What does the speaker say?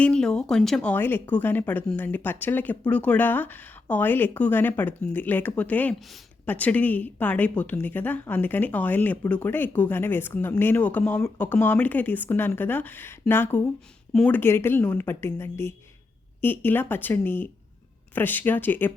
దీనిలో కొంచెం ఆయిల్ ఎక్కువగానే పడుతుందండి. పచ్చళ్ళకి ఎప్పుడూ కూడా ఆయిల్ ఎక్కువగానే పడుతుంది, లేకపోతే పచ్చడి పాడైపోతుంది కదా. అందుకని ఆయిల్ని ఎప్పుడూ కూడా ఎక్కువగానే వేసుకుందాం. నేను ఒక మామిడికాయ తీసుకున్నాను కదా, నాకు 3 గెరిటెలు నూనె పట్టిందండి. ఇలా పచ్చడిని ఫ్రెష్గా.